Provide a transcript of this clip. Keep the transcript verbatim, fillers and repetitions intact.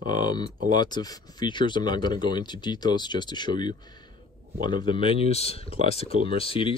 Um, a lot of features. I'm not gonna go into details, just to show you one of the menus, classical Mercedes.